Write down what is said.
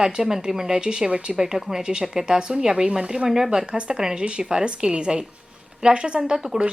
राज्य मंत्रिमंडळाची शेवटची बैठक होण्याची शक्यता असून यावेळी मंत्रिमंडळ बरखास्त करण्याची शिफारस केली जाईल. राष्ट्रसंत तुकडोजी.